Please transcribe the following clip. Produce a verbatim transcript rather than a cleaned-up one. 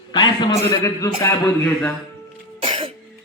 काय समजतो त्या तिथून काय बोध घ्यायचा?